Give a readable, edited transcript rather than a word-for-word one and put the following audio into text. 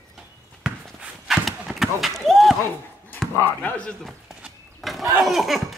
Oh, oh, body. That was just a. Oh!